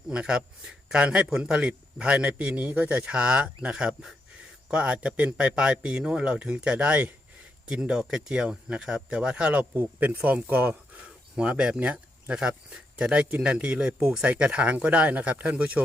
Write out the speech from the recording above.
นะครับ การให้ผลผลิตภายในปีนี้ก็จะช้านะครับ ก็อาจจะเป็นปลายปลายปีโน้นเราถึงจะได้ กินดอกกระเจียวนะครับ แต่ว่าถ้าเราปลูกเป็นฟอร์มกอ หัวแบบเนี้ยนะครับ จะได้กินทันทีเลยปลูกใส่กระถางก็ได้นะครับ ท่านผู้ชม